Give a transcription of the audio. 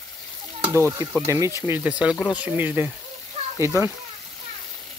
Două tipuri de mici, mici de sel gros și mici de Lidl.